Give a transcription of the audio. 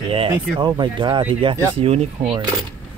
Yes. Thank you. Oh my God, he got his unicorn.